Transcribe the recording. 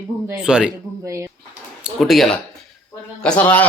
Sorry. कुठे गेला? कसा राग?